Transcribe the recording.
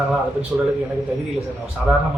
அதை பற்றி சொல்கிறதுக்கு எனக்கு தகுதி இல்லை சார். நான் சாதாரண.